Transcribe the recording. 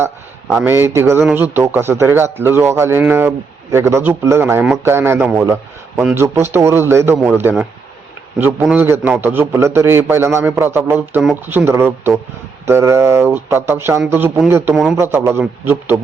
आम्ही तिघंजणच होतो. कसं तरी घातलं जोवाखाली न एकदा झुपलं का नाही मग काय नाही दमवलं, पण झुपच तोवरच लय दमवलं त्यानं. झोपूनच घेत नव्हता. झोपलं तरी पहिल्यांदा आम्ही प्रतापला झोपतो, मग सुंदरला झोपतो. तर प्रताप शांत झोपून घेतो म्हणून प्रतापला झोपतो.